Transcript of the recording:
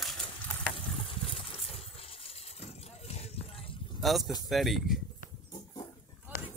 That was pathetic.